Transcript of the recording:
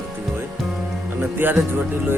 થતી હોય અને ત્યારે જ વડીલો.